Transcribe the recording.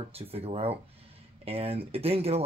To figure out, and it didn't get a lot.